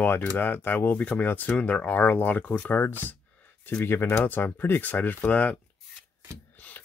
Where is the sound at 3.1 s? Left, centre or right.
Left.